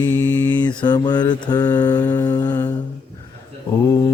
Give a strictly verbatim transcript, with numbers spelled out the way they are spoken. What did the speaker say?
Samarth. Om.